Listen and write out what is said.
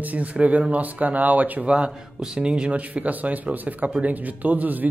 Se inscrever no nosso canal, ativar o sininho de notificações para você ficar por dentro de todos os vídeos.